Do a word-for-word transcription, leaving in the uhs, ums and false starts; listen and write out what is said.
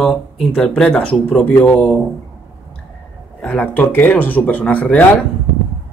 Interpreta a su propio, al actor que es, o sea, su personaje real.